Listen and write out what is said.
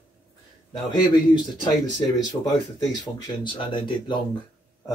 Now here we used the Taylor series for both of these functions and then did long